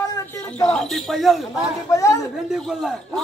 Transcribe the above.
வெட்டி இருக்கலாம். ஆண்டி பையல் வேண்டிக் கொள்ள.